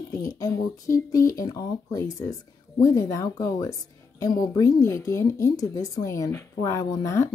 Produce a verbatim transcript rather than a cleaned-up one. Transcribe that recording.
Thee, and will keep thee in all places whither thou goest, and will bring thee again into this land, for I will not.